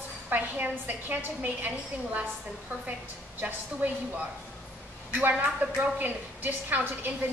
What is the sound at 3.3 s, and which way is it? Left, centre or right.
Speech, right.